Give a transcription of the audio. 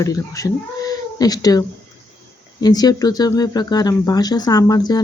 అడిగిన question. Next NCF 2005 ప్రకారం భాషా సామర్థ్యాలు.